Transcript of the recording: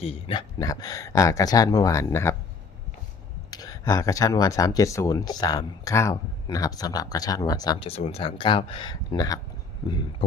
นะครับกาชาดเมื่อวานนะครับ กาชาดเมื่อวาน37039นะครับสำหรับกาชาดเมื่อวาน37039นะครับ